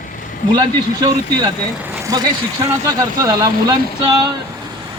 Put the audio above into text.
मुलांची शिष्यवृत्ती जाते. मग हे शिक्षणाचा खर्च झाला, मुलांचा.